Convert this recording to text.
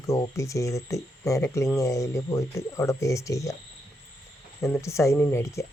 Copy ചെയ്തിട്ട് നേരെ cling AIയിൽ പോയിട്ട് അവിടെ പേസ്റ്റ് ചെയ്യുക. എന്നിട്ട് സൈൻ ഇൻ അടിക്കുക.